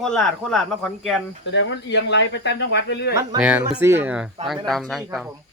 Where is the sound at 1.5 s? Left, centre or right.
Left.